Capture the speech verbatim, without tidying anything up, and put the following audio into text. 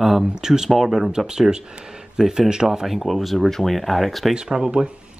Um, two smaller bedrooms upstairs. They finished off, I think, what was originally an attic space probably.